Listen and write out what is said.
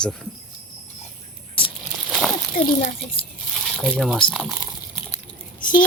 কতটি মাছ হয়েছে। এই যে মাছ।